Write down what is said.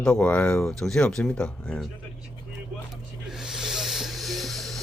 한다고 아유 정신 없습니다. 예.